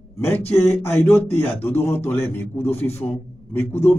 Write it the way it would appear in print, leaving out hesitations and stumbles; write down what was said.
Mɛ ce ayiɖóte adodo xɔ́ntɔn lɛ́ɛ, mi kúdó fínfɔ́n, mi kúdó.